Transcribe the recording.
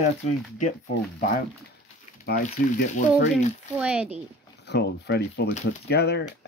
That's what you get for buy two, get one free. Golden Freddy. Golden Freddy fully put together.